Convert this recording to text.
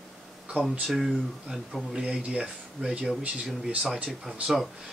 COM2 and probably ADF radio, which is going to be a Saitek panel. So